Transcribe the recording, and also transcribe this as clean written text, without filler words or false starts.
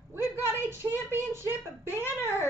We've got a championship banner.